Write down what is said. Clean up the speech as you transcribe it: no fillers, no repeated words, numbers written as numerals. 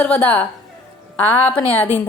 સર્વદા આપને આધીન.